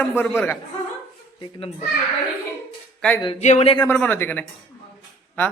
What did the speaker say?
Number बरं का, एक नंबर. काय ग, जेवण एक नंबर बनवते का नाही? हा.